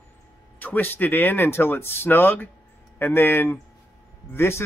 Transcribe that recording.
Twist it in until it's snug, and then this